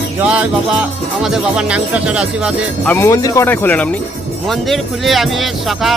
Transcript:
জয় বাবা, আমাদের বাবা ন্যাংটার আশীর্বাদে। আর মন্দির কটায় খোলেন আপনি? মন্দির খুলে আমি সকাল।